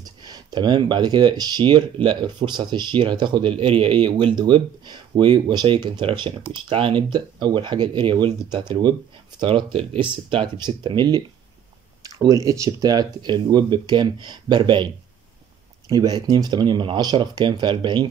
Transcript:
تمام. بعد كده ال shear، لا، ال force بتاعت ال shear هتاخد ال area إيه؟ weld web، واشيك interaction equation. تعال نبدا. أول حاجة ال area weld بتاعت الويب، افترضت ال S بتاعتي ب 6 مللي وال H بتاعت الويب بكام؟ ب 40، يبقى 2 في 8 من 10 في كام؟ في 40.